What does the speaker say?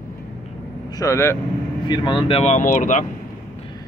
Şöyle firmanın devamı orada.